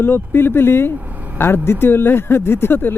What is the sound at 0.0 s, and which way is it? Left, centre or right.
Speech, left.